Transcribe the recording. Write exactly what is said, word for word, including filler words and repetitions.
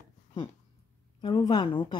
Hmm. Alo va no ka.